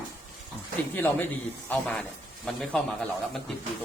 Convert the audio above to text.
สิ่งที่เราไม่ดีเอามาเนี่ย มันไม่เข้ามากับเราแล้ว มันติดอยู่ตรง